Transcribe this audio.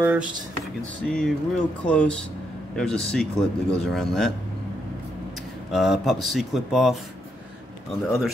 First, if you can see real close, there's a C-clip that goes around that. Pop the C-clip off. On the other